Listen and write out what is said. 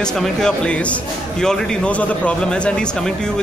Is coming to your place, he already knows what the problem is and he's coming to you with.